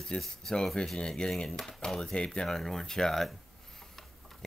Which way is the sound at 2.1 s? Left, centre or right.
Centre.